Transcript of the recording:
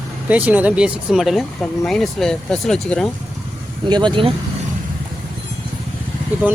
Fascino தான் BS6 model. இப்போ மைனஸில் ப்ளஸில் வச்சுக்கிறோம். இங்கே பார்த்தீங்கன்னா இப்போ வந்து.